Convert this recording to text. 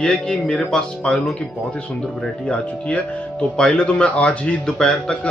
ये कि मेरे पास पायलों की बहुत ही सुंदर वैरायटी आ चुकी है। तो पायलें तो मैं आज ही दोपहर तक